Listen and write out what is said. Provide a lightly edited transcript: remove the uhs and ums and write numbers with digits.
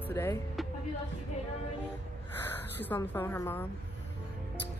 Today. Have you left your pain already? She's on the phone with her mom.